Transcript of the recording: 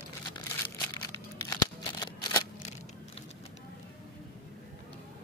(no speech)